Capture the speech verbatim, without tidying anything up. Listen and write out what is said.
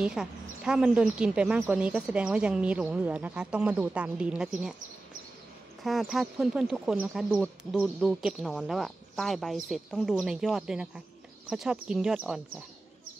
นี้ค่ะ ถ้ามันโดนกินไปมากกว่านี้ก็แสดงว่ายังมีหลงเหลือนะคะ ต้องมาดูตามดินแล้วทีเนี้ย ถ้าถ้าเพื่อนๆทุกคนนะคะ ดูดูดูเก็บหนอนแล้วอะใต้ใบเสร็จต้องดูในยอดด้วยนะคะ เขาชอบกินยอดอ่อนค่ะ